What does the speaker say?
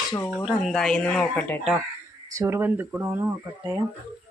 ചോറ് എന്തായിന്ന് നോക്കട്ടെ കേട്ടോ. ചോറ് വെന്തിക്കണോന്ന് നോക്കട്ടെ.